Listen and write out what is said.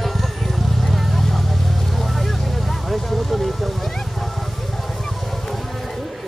あれ仕事で行っちゃうな。